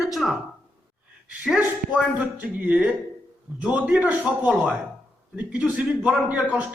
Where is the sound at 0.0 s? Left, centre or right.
Centre.